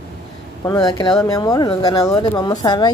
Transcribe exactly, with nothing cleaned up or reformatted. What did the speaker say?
Ponlo de aquel lado, mi amor. Los ganadores vamos a rayar.